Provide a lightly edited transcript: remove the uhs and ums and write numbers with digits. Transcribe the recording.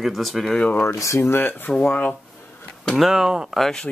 Get this video, you've already seen that for a while. But now I actually